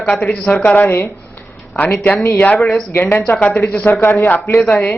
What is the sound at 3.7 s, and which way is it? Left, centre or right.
Speech, left.